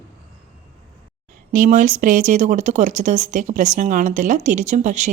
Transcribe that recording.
Neem oil spray ചെയ്ത് കൊടുത്ത് കുറച്ച് ദിവസത്തേക്ക് പ്രശ്നം കാണത്തില്ല. തിരിച്ചും പക്ഷേ.